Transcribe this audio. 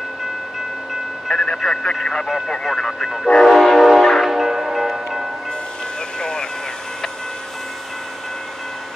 And in Amtrak 6, you can highball Fort Morgan on signal. Let's go on it clear.